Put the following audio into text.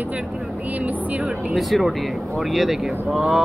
रोटी, ये मिस्सी रोटी, मिस्सी रोटी है। और ये देखिए।